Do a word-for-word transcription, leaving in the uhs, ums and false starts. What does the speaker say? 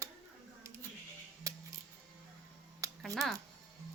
കണ്ണാ.